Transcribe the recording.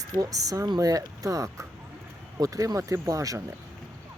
Саме так отримати бажане.